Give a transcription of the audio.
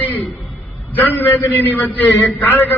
જનમેદનીની વચ્ચે એક કાર્યકર્તા.